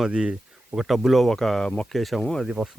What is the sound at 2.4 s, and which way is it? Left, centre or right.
Speech, centre.